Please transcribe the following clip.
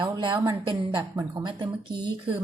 แล้วมันเป็นแบบเหมือนของแม่เตยเมื่อกี้คือ